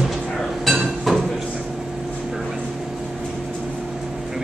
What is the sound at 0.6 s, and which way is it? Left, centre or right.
Dishes, centre.